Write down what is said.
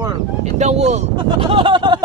In the world.